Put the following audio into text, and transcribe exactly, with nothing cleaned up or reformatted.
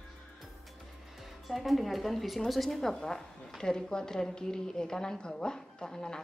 Saya akan dengarkan bising ususnya Bapak dari kuadran kiri, eh kanan bawah, kanan.